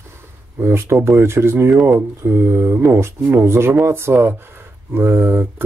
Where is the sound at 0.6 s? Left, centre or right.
Right.